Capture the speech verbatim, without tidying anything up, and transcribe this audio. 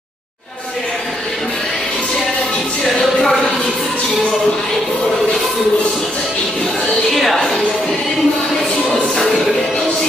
一切都靠你自己。